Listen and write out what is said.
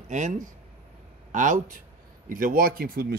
Ends, out. It's a walking foot machine.